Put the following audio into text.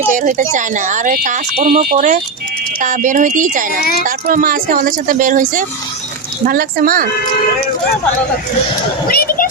বের হইতে চায় না, আর ওই কাজকর্ম করে তা বের হইতেই চায় না। তারপর মা আজকে আমাদের সাথে বের হয়েছে, ভালো লাগছে মা?